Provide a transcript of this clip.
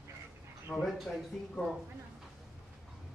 95.